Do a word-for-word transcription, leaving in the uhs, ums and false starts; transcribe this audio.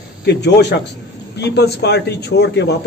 कि जो शख्स पीपल्स पार्टी छोड़ के वापस।